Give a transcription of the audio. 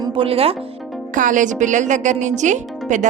సింపుల్గా కాలేజీ పిల్లల దగ్గర నుంచి పెద్ద.